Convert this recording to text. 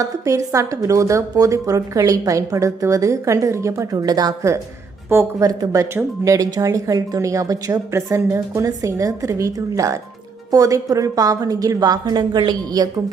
10 பேர் சட்டவிரோத போதைப் பொருட்களை பயன்படுத்துவது கண்டறியப்பட்டுள்ளதாக போக்குவரத்து மற்றும் நெடுஞ்சாலைகள் துணை அமைச்சர் பிரசன்ன குணசேன தெரிவித்துள்ளார். போதைப்பொருள் பாவனையில் வாகனங்களை இயக்கும்